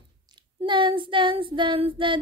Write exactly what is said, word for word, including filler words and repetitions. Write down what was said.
Dance, dance, dance, the